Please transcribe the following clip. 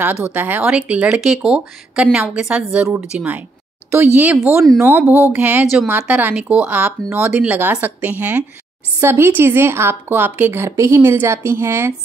होता है और एक लड़के को कन्याओं के साथ ज़रूर जिमाए। तो ये वो 9 भोग हैं जो माता रानी को आप 9 दिन लगा सकते हैं। सभी चीज़ें आपको आपके घर पे ही मिल जाती हैं।